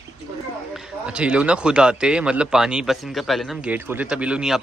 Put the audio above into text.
अच्छा ये लोग ना खुद आते हैं, मतलब पानी बस इनका पहले ना हम गेट खोलते तब ये लोग नहीं।